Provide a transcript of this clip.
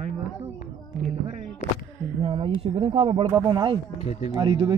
हाँ, ये सुबह का बड़ा पापा ना आए। अरे तो।